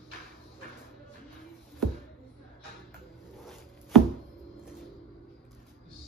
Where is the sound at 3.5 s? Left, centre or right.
Centre.